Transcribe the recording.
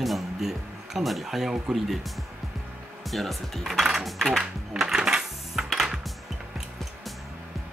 なんで、かなり早送りでやらせていただこうと思います。